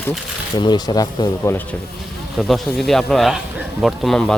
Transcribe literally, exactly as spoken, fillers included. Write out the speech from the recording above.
এই মরিচটা রাখতে হবে কোলেস্টোরে। তো দর্শক, যদি আপনারা বর্তমান।